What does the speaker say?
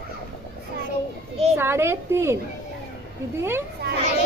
3.5. किती?